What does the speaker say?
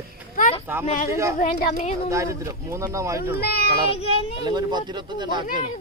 സാമ്പത്തിക ദാരിദ്ര്യം മൂന്നെണ്ണമായിട്ടുള്ളൂ കളർ, അല്ലെങ്കിൽ ഒരു 10-25 ആക്കേനു.